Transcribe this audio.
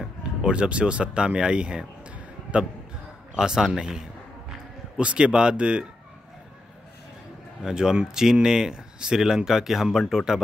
और जब से वो सत्ता में आई हैं तब आसान नहीं है। उसके बाद जो हम चीन ने श्रीलंका के हम्बनटोटा